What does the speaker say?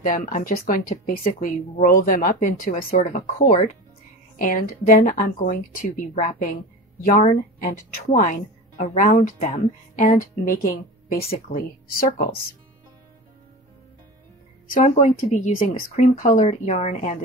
Them, I'm just going to basically roll them up into a sort of a cord, and then I'm going to be wrapping yarn and twine around them and making basically circles. So I'm going to be using this cream colored yarn and